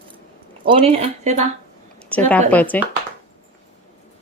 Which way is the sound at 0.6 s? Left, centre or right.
Centre.